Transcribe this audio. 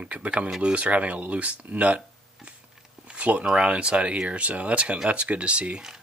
becoming loose or having a loose nut floating around inside of here. So that's good to see.